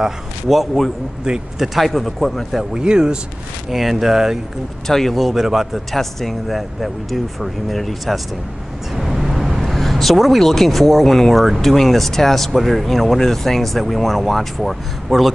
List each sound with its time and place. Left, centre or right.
0.0 s speech: centre
1.2 s speech: centre
1.8 s speech: centre
2.7 s speech: centre
3.7 s speech: centre
4.8 s speech: centre